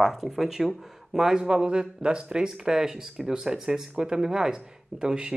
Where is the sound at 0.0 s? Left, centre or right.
Centre.